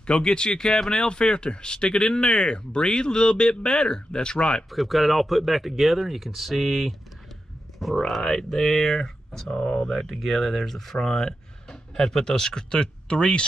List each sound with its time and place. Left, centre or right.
0.0 s speech: left
4.6 s speech: centre
8.2 s speech: centre
9.6 s speech: left
9.8 s speech: centre; by 13.5 s left